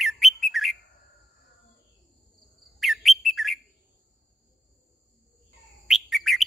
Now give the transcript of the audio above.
(no speech)